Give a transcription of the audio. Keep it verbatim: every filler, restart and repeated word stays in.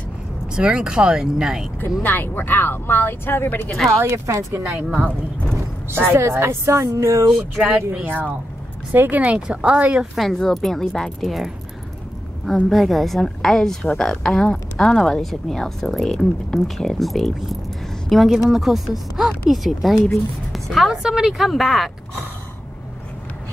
So we're gonna call it a night. Good night. We're out. Molly, tell everybody good night. Tell all your friends good night, Molly. Bye, She says, guys. I saw no She dragged me out. Say goodnight to all your friends, little Bentley back there. Um, bye guys. I'm, I just woke up. I don't, I don't know why they took me out so late. I'm, I'm a kid. I'm a baby. You wanna give them the closest? You sweet baby. How would somebody come back?